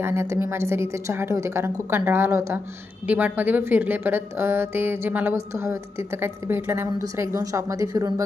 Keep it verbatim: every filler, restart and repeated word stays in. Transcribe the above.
आणि आता मी माझ्यासाठी इथे चहा ठेवते, कारण खूप कंटाळा आला होता. डीमार्टमध्ये पण फिरले परत, ते जे मला वस्तू हवे होते तिथं काय तिथे भेटलं नाही, म्हणून दुसऱ्या एक दोन शॉपमध्ये फिरून बघ.